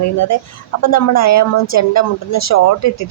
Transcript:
പറയുന്നത്. അപ്പം നമ്മുടെ അയാമോൻ ചെണ്ട മുട്ടുന്ന ഷോർട്ട് ഇട്ടിട്ട്.